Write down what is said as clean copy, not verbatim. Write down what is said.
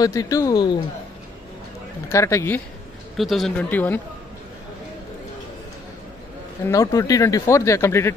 To Karatagi 2021, and now 2024 they are completed.